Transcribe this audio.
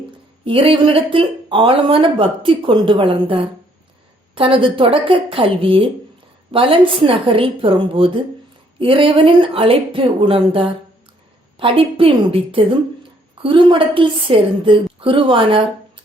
இறைவனிடத்தில் ஆழமான பக்தி கொண்டு வளர்ந்தார். தனது தொடக்க கல்வியை வலன்ஸ் நகரில் பெறும்போது இறைவனின் அழைப்பை உணர்ந்தார். படிப்பை முடித்ததும் குருமடத்தில் சேர்ந்து குருவானார்.